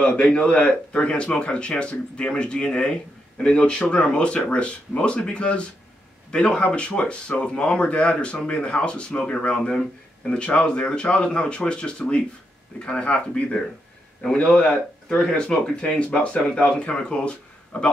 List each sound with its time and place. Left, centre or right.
0.0 s speech: centre